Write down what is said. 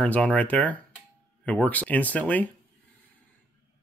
Turns on right there. It works instantly.